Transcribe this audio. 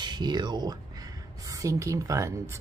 2 sinking funds.